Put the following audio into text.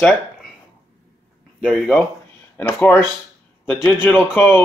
Set. There you go. And of course, the DigitalCo